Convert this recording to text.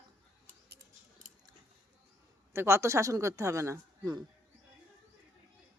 তো কত শাসন করতে হবে না। হুম।